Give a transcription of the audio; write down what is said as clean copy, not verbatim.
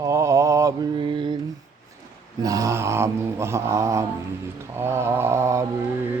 나무 아미타불.